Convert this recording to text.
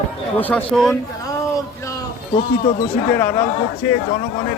প্রশাসন প্রকৃত দোষীদের আড়াল করছে, জনগণের।